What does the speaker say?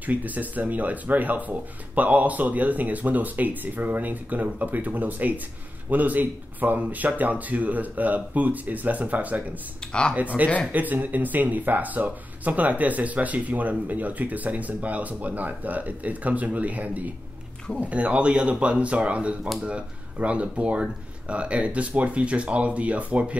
Tweak the system, you know, it's very helpful. But also the other thing is Windows 8. If you're going to upgrade to Windows 8, Windows 8 from shutdown to boot is less than 5 seconds. It's insanely fast. So something like this, especially if you want to, you know, tweak the settings and BIOS and whatnot, it comes in really handy. Cool. And then all the other buttons are around the board. This board features all of the 4-pin.